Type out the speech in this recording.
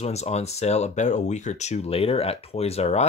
One's on sale about a week or two later at Toys R Us.